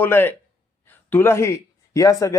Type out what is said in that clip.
तुलाही या सगळ्या.